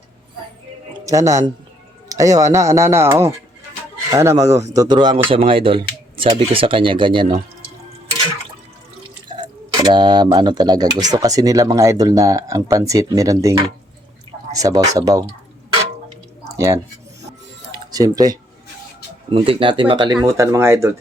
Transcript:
Tanan. Ayaw, ana, ana, ana, oh. Ana, mago. Tuturuan ko siya, mga idol. Sabi ko sa kanya, ganyan, oh. Para maano talaga. Gusto kasi nila, mga idol, na ang pansit meron ding sabaw-sabaw. Yan. Siyempre, muntik natin makalimutan, mga idol.